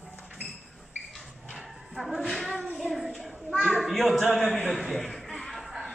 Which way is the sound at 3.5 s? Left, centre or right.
Centre.